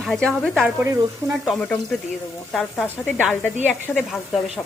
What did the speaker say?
ভাজা হবে, তারপরে রসুন আর টমেটোটা দিয়ে দেবো। তার সাথে ডালটা দিয়ে একসাথে ভাজতে হবে সব।